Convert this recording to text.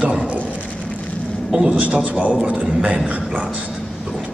Dam op. Onder de stadswal wordt een mijn geplaatst. De